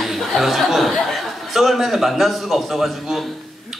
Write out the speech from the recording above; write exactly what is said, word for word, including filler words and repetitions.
그래가지고 소울맨을 만날 수가 없어가지고.